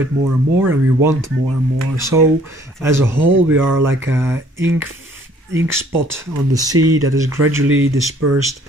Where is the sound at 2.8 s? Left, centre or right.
Centre.